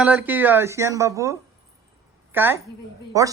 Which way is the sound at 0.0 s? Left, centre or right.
Centre.